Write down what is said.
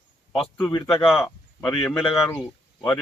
First విడతగా మరి MLA గారు వారి.